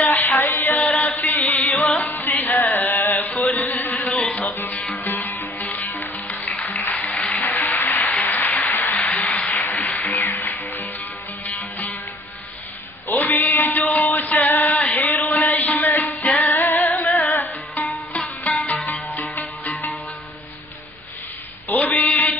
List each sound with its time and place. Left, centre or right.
0.0 s music: left
0.8 s chant: left
2.0 s music: left
3.5 s a sound: left
4.4 s music: left
7.2 s a sound: left
9.8 s music: left
13.1 s music: left
21.6 s a sound: left